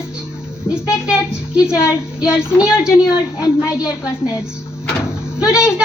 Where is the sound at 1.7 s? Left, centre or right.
Left.